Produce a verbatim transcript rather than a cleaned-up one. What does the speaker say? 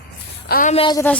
Ah, meesha.